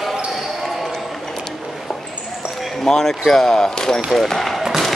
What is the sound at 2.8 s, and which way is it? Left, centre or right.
Speech, centre.